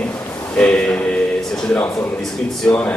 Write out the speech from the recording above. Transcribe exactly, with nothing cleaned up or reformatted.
E si accederà a un form di iscrizione.